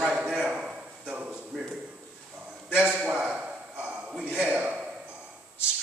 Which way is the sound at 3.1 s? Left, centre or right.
Centre.